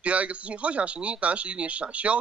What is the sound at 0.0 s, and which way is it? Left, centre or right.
Speech, right.